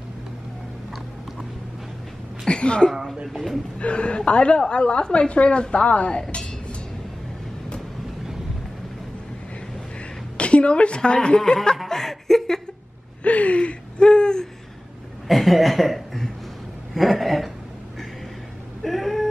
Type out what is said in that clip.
Aw, baby. I know, I lost my train of thought. You know how much time you